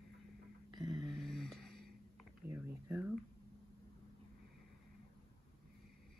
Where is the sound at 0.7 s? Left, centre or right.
Centre.